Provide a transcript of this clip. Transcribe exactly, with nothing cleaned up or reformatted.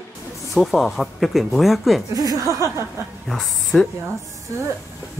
ソファーはっぴゃくえん、ごひゃくえん。安っ。安っ。